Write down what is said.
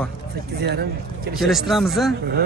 8,5. Kelishtiramiz a?